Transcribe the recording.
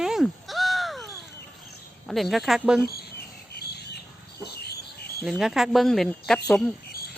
ง มาเล่นคักๆเบิ้ง เล่นคักๆเบิ้งเล่นกับสม